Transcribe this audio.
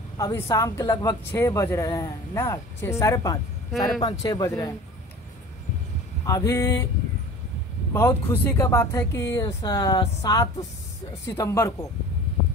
अभी शाम के लगभग 6 बज रहे हैं ना, 6, 5:30, 5:30, 6 बज रहे हैं। अभी बहुत खुशी का बात है कि 7 सितंबर को।